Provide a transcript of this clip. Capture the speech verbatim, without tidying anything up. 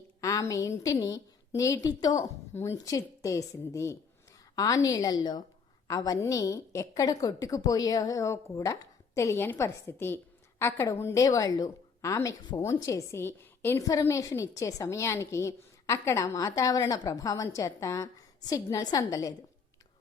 ఆమె ఇంటిని నీటితో ముంచెత్తేసింది. ఆ నీళ్లల్లో అవన్నీ ఎక్కడ కొట్టుకుపోయాయో కూడా తెలియని పరిస్థితి. అక్కడ ఉండేవాళ్ళు ఆమెకి ఫోన్ చేసి ఇన్ఫర్మేషన్ ఇచ్చే సమయానికి అక్కడ వాతావరణ ప్రభావం చేత సిగ్నల్స్ అందలేదు.